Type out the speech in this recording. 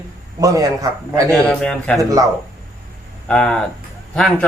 บ่แม่นครับ บ่แม่น อันนี้ บ่แม่นครับ เฮ็ดเหล้า ทาง